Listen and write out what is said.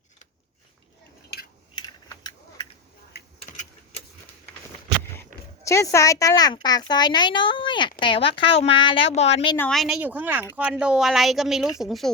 ชื่อซอยตะหลังปากซอยน้อยๆอ่ะแต่ว่าเข้ามาแล้วบอลไม่น้อยนะอยู่ข้างหลังคอนโดอะไรก็ไม่รู้สูง